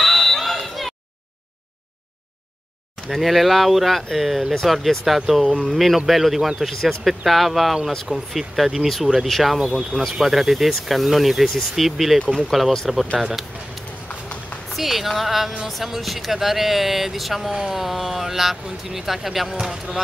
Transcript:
Daniele Laura, l'esordio è stato meno bello di quanto ci si aspettava, una sconfitta di misura, diciamo, contro una squadra tedesca non irresistibile, comunque alla vostra portata. Sì, non siamo riusciti a dare, diciamo, la continuità che abbiamo trovato.